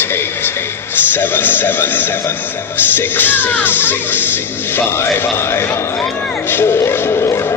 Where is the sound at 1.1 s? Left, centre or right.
Left.